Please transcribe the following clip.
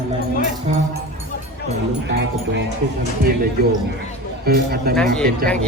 อะไรมาคะ หลวงตาก็บอกทุกทันทีเลยโยม อาตมาเป็นเจ้า